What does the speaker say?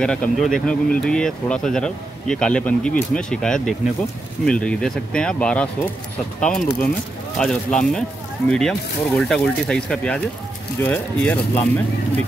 वगैरह कमज़ोर देखने को मिल रही है, थोड़ा सा ज़रा ये कालेपन की भी इसमें शिकायत देखने को मिल रही है। देख सकते हैं आप 1257 रुपये में आज रतलाम में मीडियम और गोल्टा गोल्टी साइज़ का प्याज जो है ये रतलाम में।